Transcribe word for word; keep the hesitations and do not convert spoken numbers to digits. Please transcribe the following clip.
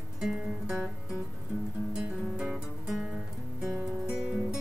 (no speech)